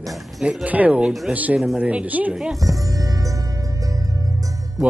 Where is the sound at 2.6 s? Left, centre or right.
Right.